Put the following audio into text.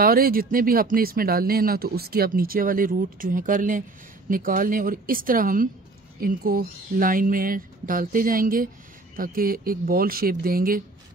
सारे जितने भी आपने इसमें डालने हैं ना, तो उसकी आप नीचे वाले रूट जो है कर लें, निकाल लें और इस तरह हम इनको लाइन में डालते जाएंगे ताकि एक बॉल शेप देंगे।